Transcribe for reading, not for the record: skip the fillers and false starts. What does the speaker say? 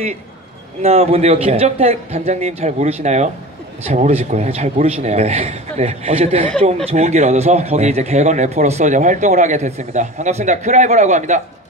나 본데요. 김정택 단장님 잘 모르시나요? 잘 모르실 거예요. 네, 잘 모르시네요. 네. 네, 어쨌든 좀 좋은 길 얻어서 거기 이제 객원 래퍼로서 이제 활동을 하게 됐습니다. 반갑습니다. 크라이버라고 합니다.